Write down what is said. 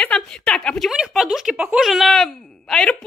Так, а почему у них подушки похожи на AirPods?